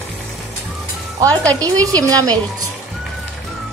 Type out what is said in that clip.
और कटी हुई शिमला मिर्च।